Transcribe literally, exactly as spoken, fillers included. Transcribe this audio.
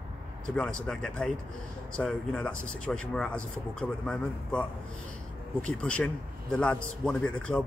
To be honest, I don't get paid. So, you know, that's the situation we're at as a football club at the moment. But we'll keep pushing. The lads want to be at the club.